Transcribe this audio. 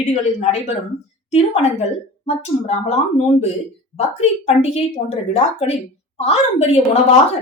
வீடுகளில் நடைபெறும் திருமணங்கள் மற்றும் ரமலான் நோன்பு, பக்ரீத் பண்டிகை போன்ற விழாக்களில் பாரம்பரிய உணவாக.